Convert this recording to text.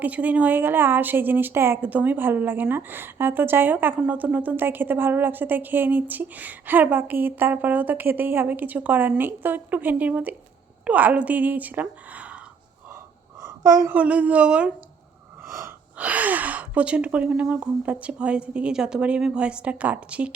কিছুদিন হয়ে গেলে আর সেই জিনিসটা একদমই ভালো লাগে না। তো যাই হোক, এখন নতুন নতুন তাই খেতে ভালো লাগছে, তাই খেয়ে নিচ্ছি। আর বাকি তারপরেও তো খেতেই হবে, কিছু করার নেই। তো একটু ভেন্ডির মধ্যে একটু আলু দিয়ে দিয়েছিলাম আর হলুদ লবণ। প্রচণ্ড পরিমাণে আমার ঘুম পাচ্ছে। ভয়েস দিতে গিয়ে যতবারই আমি ভয়েসটা কাটছি।